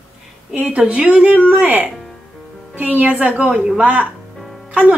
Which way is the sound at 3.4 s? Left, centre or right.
Centre.